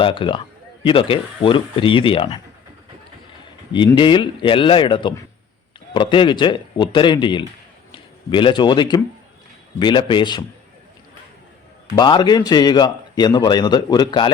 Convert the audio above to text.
ഉണ്ടാക്കുക, ഇതൊക്കെ ഒരു രീതിയാണ്. ഇന്ത്യയിൽ എല്ലായിടത്തും, പ്രത്യേകിച്ച് ഉത്തരേന്ത്യയിൽ വില ചോദിക്കും, വില പേശും. ബാർഗെയിൻ ചെയ്യുക എന്ന് പറയുന്നത് ഒരു കല.